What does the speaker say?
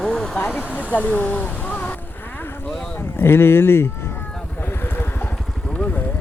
गाडी स्लिप झाली हो. एली एली.